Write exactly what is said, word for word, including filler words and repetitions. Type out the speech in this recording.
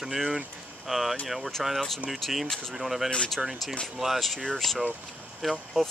Afternoon. Uh, you know, we're trying out some new teams because we don't have any returning teams from last year. So, you know, hopefully.